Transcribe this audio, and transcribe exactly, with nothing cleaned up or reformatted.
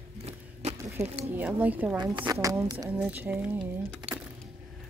For fifty. I like the rhinestones and the chain.